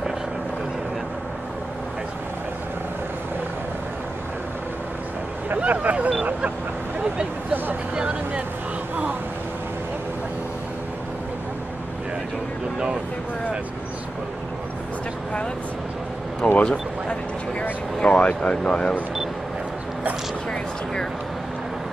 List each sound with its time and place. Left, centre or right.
5.6 s speech: right
7.9 s speech: right
16.4 s speech: centre
18.0 s speech: left